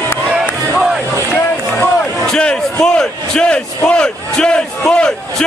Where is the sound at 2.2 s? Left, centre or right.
Centre.